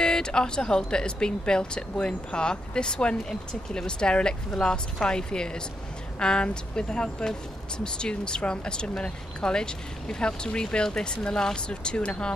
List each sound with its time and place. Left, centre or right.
0.0 s speech: centre